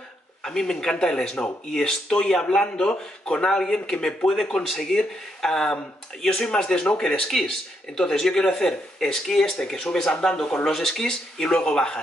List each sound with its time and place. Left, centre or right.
0.4 s speech: centre